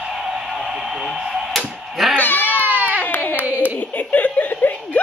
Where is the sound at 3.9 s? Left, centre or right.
Left.